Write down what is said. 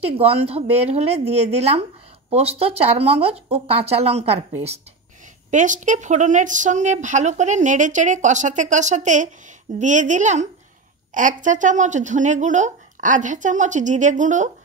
গন্ধ বের হলে দিয়ে দিলাম পোস্ত, চারমগজ ও কাঁচা লঙ্কার পেস্ট। পেস্টকে ফোড়নের সঙ্গে ভালো করে নেড়ে চেড়ে কষাতে কষাতে দিয়ে দিলাম 1 চা চামচ ধনে গুঁড়ো, আধা চামচ জিরে গুঁড়ো,